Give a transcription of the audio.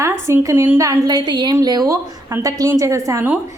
Sync నిండా అంట్లు అయితే ఏం లేవు, అంతా క్లీన్ చేసేసాను.